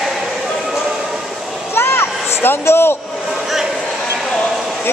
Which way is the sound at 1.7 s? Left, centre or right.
Left.